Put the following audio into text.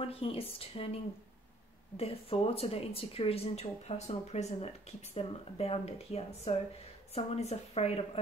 He is turning their thoughts or their insecurities into a personal prison that keeps them bounded here. So someone is afraid of